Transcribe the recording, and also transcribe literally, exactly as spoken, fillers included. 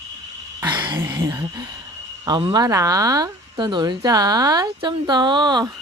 엄마랑 또 놀자. 좀 더.